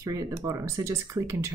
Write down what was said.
3 at the bottom. So just click and